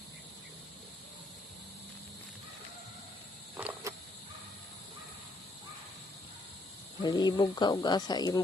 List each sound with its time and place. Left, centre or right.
3.6 s cricket: centre
7.0 s speech: centre